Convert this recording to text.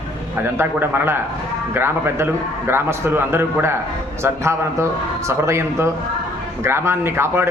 అదంతా కూడా మరలా గ్రామ పెద్దలు, గ్రామస్తులు అందరూ కూడా సద్భావనతో, సహృదయంతో గ్రామాన్ని కాపాడు.